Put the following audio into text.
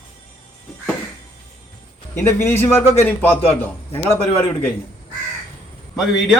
ഇതിന്റെ ഫിനിഷിംഗ് വർക്കൊക്കെ ഇനി പാത്തു കേട്ടോ. ഞങ്ങളെ പരിപാടി ഇവിടെ കഴിഞ്ഞു. നമുക്ക് വീഡിയോ.